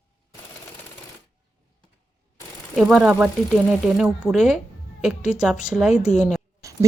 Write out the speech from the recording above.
এবার রাবারটি টেনে টেনে উপরে একটি চাপ সেলাই দিয়ে নেব।